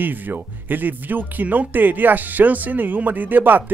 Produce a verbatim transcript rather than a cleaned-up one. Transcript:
Ele viu que não teria chance nenhuma de debater.